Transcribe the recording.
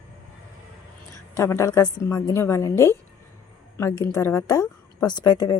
టమాటాలు కాస్త మగ్గనివ్వాలండి. మగ్గిన తర్వాత పసుపు అయితే.